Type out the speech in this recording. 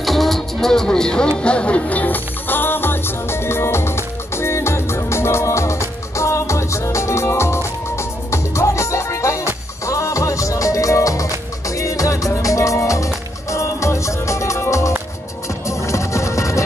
Keep moving, keep moving. I'm a champion, winner number one. I'm a champion. God is everything. I'm a champion, winner number one. I'm a champion.